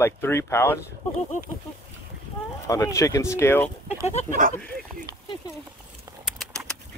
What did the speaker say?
Like 3 pounds on a chicken scale.